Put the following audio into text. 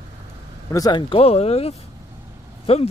Und das ist ein Golf.